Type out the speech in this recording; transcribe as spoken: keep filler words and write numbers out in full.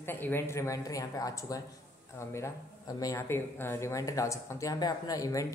Event reminder यहाँ पे आ चुका है आ, मेरा। मैं यहाँ पे रिमाइंडर डाल सकता हूँ। तो यहाँ पे अपना इवेंट।